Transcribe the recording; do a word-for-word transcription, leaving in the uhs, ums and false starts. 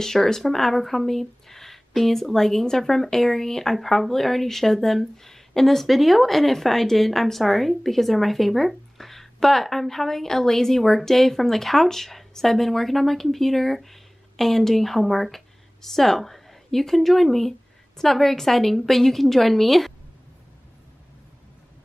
This shirt is from Abercrombie. These leggings are from Aerie. I probably already showed them in this video, and if I did, I'm sorry because they're my favorite. But I'm having a lazy work day from the couch, so I've been working on my computer and doing homework. So you can join me. It's not very exciting, but you can join me.